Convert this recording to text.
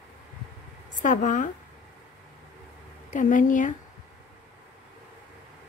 7، 8.